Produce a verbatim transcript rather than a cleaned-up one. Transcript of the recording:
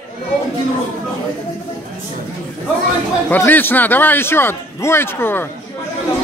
Отлично, давай еще двоечку.